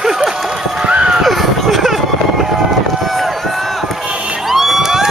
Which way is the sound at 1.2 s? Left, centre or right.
Centre.